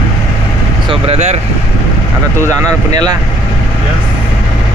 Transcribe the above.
सो brother, आता तू जाणार पुण्याला? येस.